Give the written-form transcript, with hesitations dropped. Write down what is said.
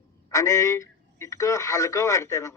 आणि इतकं हलकं वाटतंय ना.